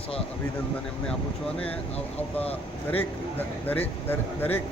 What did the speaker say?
અભિનંદન એમને આપું છું અને આવતા દરેક દરેક દરેક.